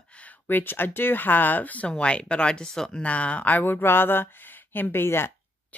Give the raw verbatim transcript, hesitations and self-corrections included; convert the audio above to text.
which I do have some weight, but I just thought, nah, I would rather him be that.